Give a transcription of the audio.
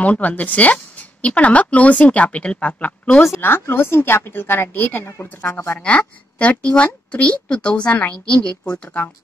Amount வந்துருச்சு. இப்போ நம்ம க்ளோசிங் கேபிட்டல் பார்க்கலாம். க்ளோசிங் கேபிட்டலுக்கான டேட் என்ன கொடுத்துருக்காங்க பாருங்க. 31/3/2019 டேட் கொடுத்துருக்காங்க.